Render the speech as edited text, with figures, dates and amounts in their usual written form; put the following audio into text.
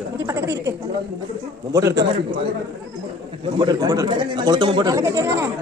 മുമ്പോട്ട് എടുക്ക്, മുമ്പോട്ട് എടുക്ക്, മുമ്പോട്ട് എടുക്ക്. ആ കൊളുത്ത് മുമ്പോട്ട് എടുക്ക്.